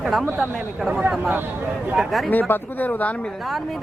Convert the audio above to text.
ఇక్కడ అమ్ముతాం మేము ఇక్కడ మొత్తం ఇక్కడ గరీబ్ మీ బతుకు తెరువు దాని మీద. దాని మీద.